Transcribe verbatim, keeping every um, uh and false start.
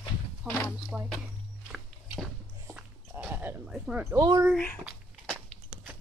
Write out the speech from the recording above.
My mom's bike. At my front door.